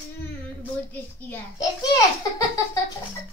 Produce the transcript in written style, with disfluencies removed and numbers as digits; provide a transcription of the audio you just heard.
बहुत टेस्टी है। टेस्टी है।